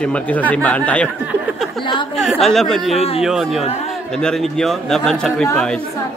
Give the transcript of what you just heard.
Martin sa simbahan tayo. Love and Alam mo yun. Narinig nyo? Love and sacrifice.